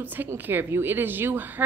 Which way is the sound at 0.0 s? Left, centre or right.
Right.